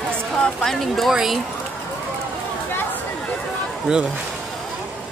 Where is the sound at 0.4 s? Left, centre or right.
Centre.